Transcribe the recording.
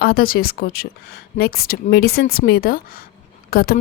ఆదా చేసుకోవచ్చు. Next, medicines మీద గతం.